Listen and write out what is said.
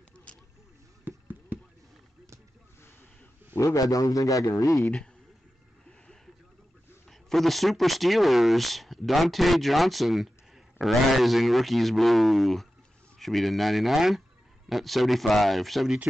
Look, I don't even think I can read. For the Super Steelers, Diontae Johnson, Rising Rookies Blue. Should be to 99, not 75, 72.